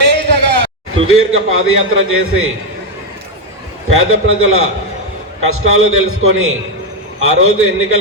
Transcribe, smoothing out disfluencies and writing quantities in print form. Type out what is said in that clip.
సుదీర్ఘ పాదయాత్ర చేసి పేద ప్రజల కష్టాలు తెలుసుకొని ఆ రోజు ఎన్నికల.